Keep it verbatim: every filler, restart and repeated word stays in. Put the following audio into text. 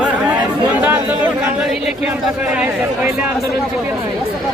दोनदा आंदोलन काढलं, ही लेखी आमच्याकडे आहे सर. पहिल्या आंदोलनची पण आहे.